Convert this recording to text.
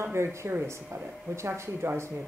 Not very curious about it, which actually drives me a